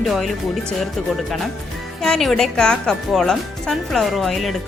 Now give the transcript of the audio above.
Oil കൂടി ചേർത്ത് കൊടുക്കണം. ഞാനിവിടെ 1/4 കപ്പോളം സൺഫ്ലവർ ഓയിൽ.